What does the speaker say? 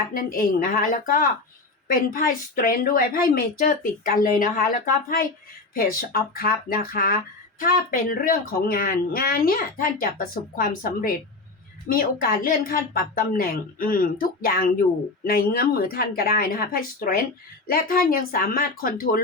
นั่นเองนะคะ แล้วก็เป็นไพ่ Strength ด้วยไพ่ Major ติดกันเลยนะคะ แล้วก็ไพ่ Page of Cup นะคะถ้าเป็นเรื่องของงาน งานเนี้ยท่านจะประสบความสำเร็จ มีโอกาสเลื่อนขั้นปรับตำแหน่ง ทุกอย่างอยู่ในเงื้อมมือท่านก็ได้นะคะไพ่ Strength และท่านยังสามารถ control